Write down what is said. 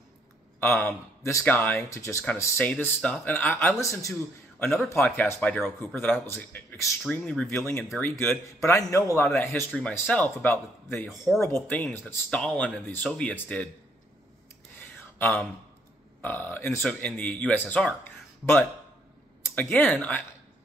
This guy to just kind of say this stuff. And I listened to another podcast by Daryl Cooper that I was extremely revealing and very good. But I know a lot of that history myself about the horrible things that Stalin and the Soviets did in the USSR. But again,